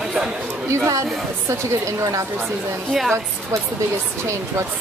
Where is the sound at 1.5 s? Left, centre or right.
Right.